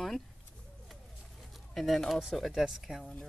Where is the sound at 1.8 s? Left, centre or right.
Centre.